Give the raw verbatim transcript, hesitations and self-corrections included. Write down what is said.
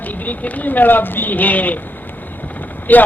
Degree કેટલી મેળવવી હે? એ.